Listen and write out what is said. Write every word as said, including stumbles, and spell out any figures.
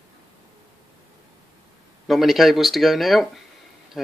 Not many cables to go now.